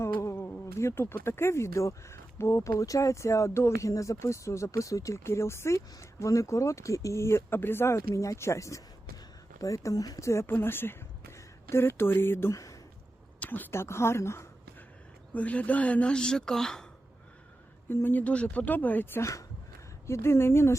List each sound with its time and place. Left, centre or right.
0.0 s a sound: left
0.8 s speech: left
10.4 s a woman's voice: left
12.5 s a sound: left
13.4 s a woman's voice: left
13.7 s speech: left
15.3 s speech: centre
17.8 s speech: left
19.2 s speech: left